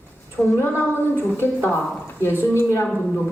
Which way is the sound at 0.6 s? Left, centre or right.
Left.